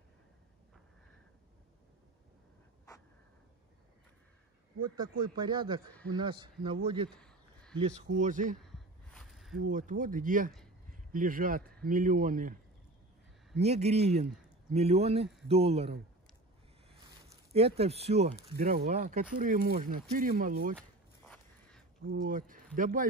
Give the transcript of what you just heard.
Вот такой порядок у нас наводит лесхозы. Вот где лежат миллионы, не гривен, миллионы долларов. Это все дрова, которые можно перемолоть. Вот, добавить.